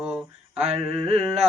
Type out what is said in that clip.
আল্লাহ।